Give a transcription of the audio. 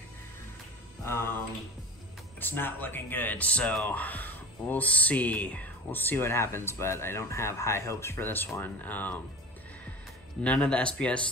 It's not looking good, so we'll see. We'll see what happens, but I don't have high hopes for this one. None of the SPS